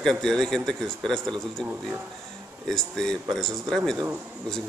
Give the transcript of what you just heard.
Cantidad de gente que se espera hasta los últimos días para esos trámites, ¿no? Los